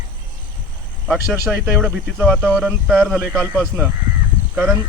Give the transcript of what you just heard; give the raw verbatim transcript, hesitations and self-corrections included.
अक्षरशः इथं एवढं भीतीचं वातावरण तयार झालं आहे कालपासनं, कारण.